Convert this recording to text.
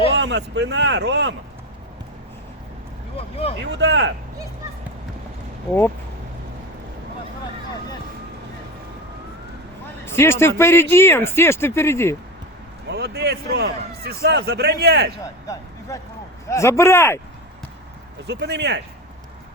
Рома, спина, Рома. І удар. Оп. Стиш, ты впереди, Мстиш, ты впереди. Молодець, Рома. Мстислав, забирай м'яч. Забирай! Зупини м'яч.